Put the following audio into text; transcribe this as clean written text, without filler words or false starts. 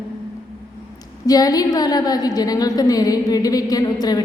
ജാലിയൻ വാലാബാഗിൽ ജനങ്ങൾക്ക് നേരെ വെടിവെക്കാൻ ഉത്തരവിട്ട.